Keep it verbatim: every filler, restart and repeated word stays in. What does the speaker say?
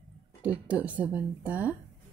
Tutup sebentar.